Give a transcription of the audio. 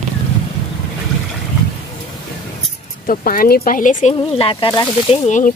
तो पानी पहले से ही लाकर रख देते हैं यहीं।